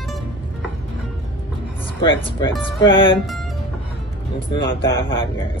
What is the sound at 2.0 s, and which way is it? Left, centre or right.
Speech, centre.